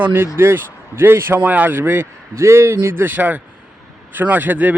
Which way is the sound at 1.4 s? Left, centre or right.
Right.